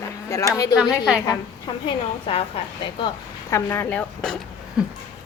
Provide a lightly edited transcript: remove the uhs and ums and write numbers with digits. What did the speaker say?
เดี๋ยวเราให้ดู ทำให้ใครคะ วิธีทำให้น้องสาวค่ะ แต่ก็ทำนานแล้ว